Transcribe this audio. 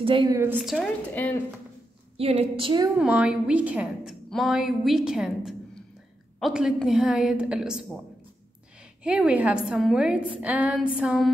Today we will start in Unit 2, My Weekend. My Weekend. عطلة نهاية الأسبوع. Here we have some words and some.